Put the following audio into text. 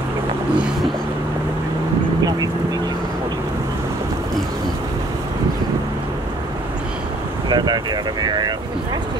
990 out in the area.